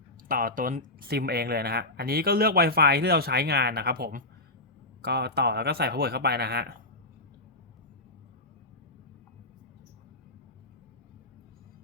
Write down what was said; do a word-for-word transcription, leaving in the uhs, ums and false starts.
ต่อตัวซิมเองเลยนะฮะ อันนี้ก็เลือก Wi-Fi ที่เราใช้งานนะครับผม ก็ต่อแล้วก็ใส่ password เข้าไปนะฮะ